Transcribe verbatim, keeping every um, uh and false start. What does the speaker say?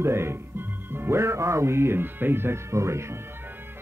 Today, where are we in space exploration?